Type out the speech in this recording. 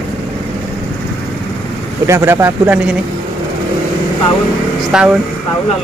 Udah berapa bulan di sini? Setahun. Setahun. Setahun.